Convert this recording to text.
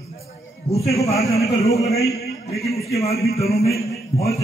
भूसे को बाहर जाने पर रोक लगाई, लेकिन उसके बाद भी दरों में बहुत।